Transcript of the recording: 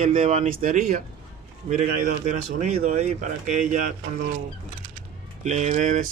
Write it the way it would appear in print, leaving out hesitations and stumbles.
El de ebanistería. Miren ahí donde tiene su nido ahí para que ella cuando le dé.